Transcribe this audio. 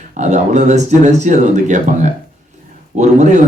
அது அவ்வளோ ரசித்து ரசித்து அதை வந்து கேட்பாங்க. ஒரு முறை.